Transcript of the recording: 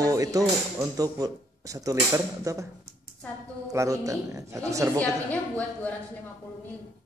Itu untuk 1 liter atau apa? Satu ini, larutan ya, satu ini serbuk itu. Disiapinnya buat 250 ml.